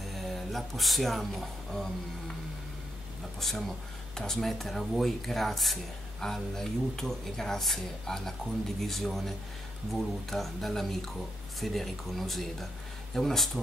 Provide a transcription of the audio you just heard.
La possiamo trasmettere a voi grazie all'aiuto e grazie alla condivisione voluta dall'amico Federico Noseda. È una storia.